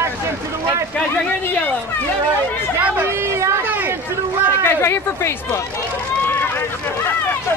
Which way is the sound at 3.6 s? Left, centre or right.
Right.